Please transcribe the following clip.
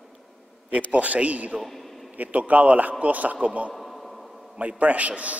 He poseído, he tocado a las cosas como my precious.